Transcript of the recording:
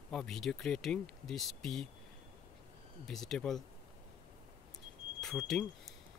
A video creating this pea vegetable fruiting.